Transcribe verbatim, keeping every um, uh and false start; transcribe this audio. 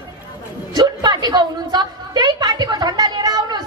जुन पार्टीको हुनुहुन्छ त्यही पार्टीको झन्डा लिएर आउनुहोस्।